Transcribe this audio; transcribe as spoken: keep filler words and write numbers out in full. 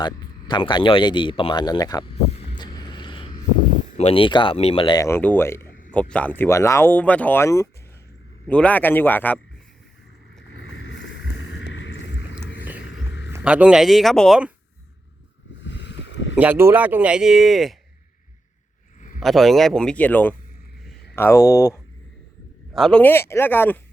ทำการย่อยได้ดีประมาณนั้นนะครับ วันนี้ก็มีแมลงด้วยครบสามสิบวันเรามาถอน ดูรากกันดีกว่าครับ เอาตรงไหนดีครับผม อยากดูรากตรงไหนดี เอาถอนยังไงผมพิเกียจลง เอา เอาตรงนี้แล้วกัน